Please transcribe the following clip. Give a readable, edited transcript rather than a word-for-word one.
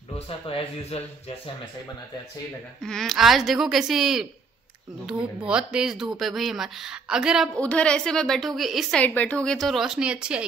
डोसा तो as usual जैसे हम ऐसा ही बनाते हैं, अच्छा ही लगा। आज देखो कैसी धूप, बहुत तेज धूप है भाई हमारे। अगर आप उधर ऐसे में बैठोगे, इस साइड बैठोगे तो रोशनी अच्छी आएगी।